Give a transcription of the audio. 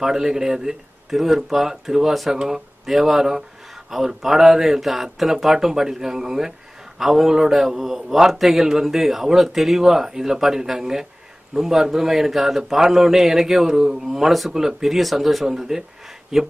பாடலே கிடையாது. திருவருட்பா, திருவாசகம், தேவாரம் அவர் பாடாத அத்தனை பாட்டும் பாடியிருக்காங்க அவங்க. அவங்களோட வார்த்தைகள் வந்து அவ்வளோ தெளிவாக இதில் பாடியிருக்காங்க. ரொம்ப அற்புதமாக எனக்கு அதை பாடினோடனே எனக்கே ஒரு மனசுக்குள்ளே பெரிய சந்தோஷம் வந்தது.